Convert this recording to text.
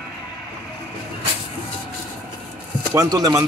¿Cuántos le mandaron?